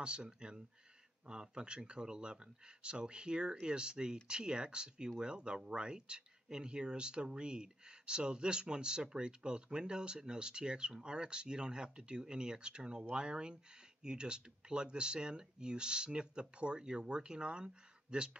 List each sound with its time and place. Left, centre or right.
0.0 s speech: right